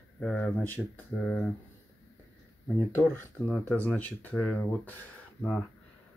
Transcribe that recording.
Значит, монитор, ну, это значит, вот на.